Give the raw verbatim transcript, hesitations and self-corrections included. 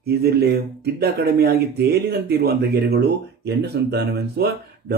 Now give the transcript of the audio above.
ಇದರಲ್ಲಿ ಗಿಡ್ಡ ಕಡಿಮೆಯಾಗಿ ತೇಲಿದಂತಿರುವಂಥ ಗೆರೆಗಳು ಎಣ್ಣೆ ಸಂತಾನವೆನಿಸುವ.